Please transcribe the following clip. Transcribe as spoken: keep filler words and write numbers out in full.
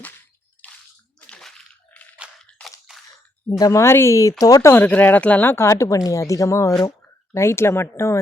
இந்த மாதிரி தோட்டம் இருக்கிற இடத்துலலாம் காட்டு பன்னி அதிகமாக வரும். நைட்டில் மட்டும்.